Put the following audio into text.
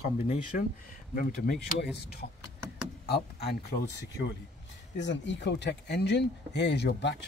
Combination. Remember to make sure it's topped up and closed securely. This is an Ecotec engine. Here is your battery.